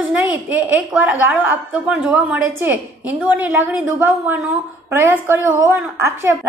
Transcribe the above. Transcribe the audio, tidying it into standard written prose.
જ નહીં, તે એકવાર ગાળો આપતો પણ જોવા મળે છે. હિન્દુઓની લાગણી દુભાવવાનો પ્રયાસ કર્યો હોવાનો આક્ષેપ.